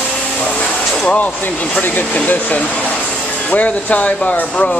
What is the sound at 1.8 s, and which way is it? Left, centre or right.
Speech, left.